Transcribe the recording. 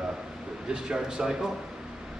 The discharge cycle.